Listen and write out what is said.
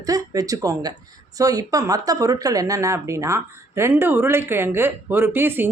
வச்சுக்கோங்க. ஸோ இப்போ மற்ற பொருட்கள் என்னென்ன அப்படின்னா, 2 உருளைக்கிழங்கு, ஒரு பீஸ்.